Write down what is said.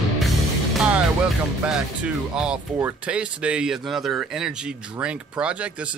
All right, welcome back to All for Taste. Today is another energy drink project. This